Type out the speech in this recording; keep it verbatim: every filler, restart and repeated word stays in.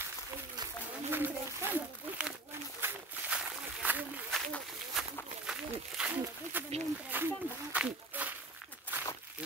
Cuando venía entrevistando. Cuando los bichos venía entrevistando.